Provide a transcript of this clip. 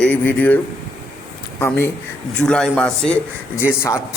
এই ভিডিও আমি জুলাই মাসে যে 7।